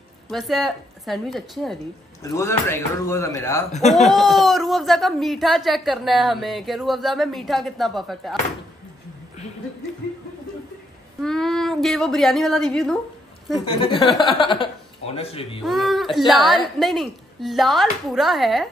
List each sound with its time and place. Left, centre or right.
0.3 s speech: centre
11.1 s a woman's voice: centre
13.7 s speech: centre
15.6 s speech: centre